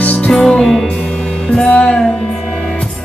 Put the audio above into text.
To learn.